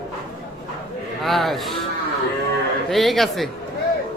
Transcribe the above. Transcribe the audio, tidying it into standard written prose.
ঠিক আছে।